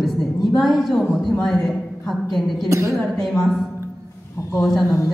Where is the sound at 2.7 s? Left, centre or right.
Right.